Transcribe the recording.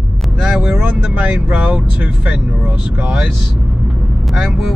Now we're on the main road to Frenaros, guys, and we'll